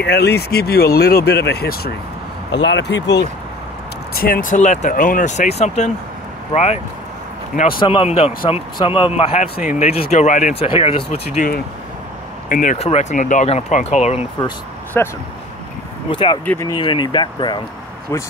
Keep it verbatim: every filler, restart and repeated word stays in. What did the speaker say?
At least give you a little bit of a history. A lot of people tend to let the owner say something, right? Now, some of them don't. Some, some of them I have seen, they just go right into, hey, this is what you do, and they're correcting the dog on a prong collar in the first session without giving you any background, which